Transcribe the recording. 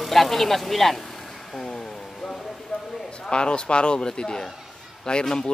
Berarti 59. Oh. Separuh-separuh berarti dia. Lahir 60.